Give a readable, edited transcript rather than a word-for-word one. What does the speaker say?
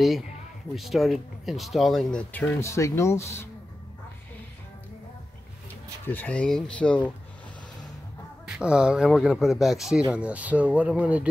We started installing the turn signals, just hanging. So, and we're going to put a back seat on this. So what I'm going to